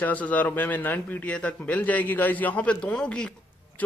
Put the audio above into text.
50,000 रुपए में 9 PTA तक मिल जाएगी गाइस। यहाँ पे दोनों की जो।